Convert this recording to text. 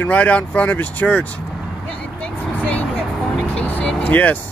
Right out in front of his church. Yeah, and thanks for saying that fornication. Yes.